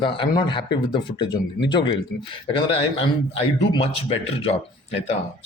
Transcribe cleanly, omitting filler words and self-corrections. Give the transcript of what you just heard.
I am not happy with the footage only. ನಿಜವಾಗ್ಲೂ ಹೇಳ್ತೀನಿ, ಯಾಕಂದರೆ I do much better job, ಆಯಿತಾ?